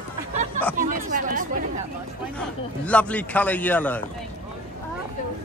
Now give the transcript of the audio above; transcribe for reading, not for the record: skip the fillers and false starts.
In this weather. Sweating that much. Why not? Lovely colour yellow.